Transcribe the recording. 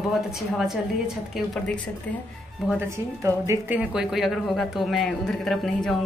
बहुत अच्छी हवा चल रही है छत के ऊपर, देख सकते हैं बहुत अच्छी। तो देखते हैं कोई कोई अगर होगा तो मैं उधर की तरफ नहीं जाऊँगी।